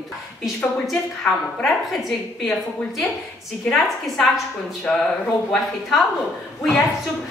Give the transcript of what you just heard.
Быжь-факультетк ҳамоуп. Раԥхьаӡатәи афакультет зегь раҵкыс аҷкәынцәа роуп уахь иҭало, уи иахьӡуп.